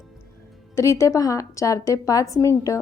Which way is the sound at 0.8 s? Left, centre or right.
Left.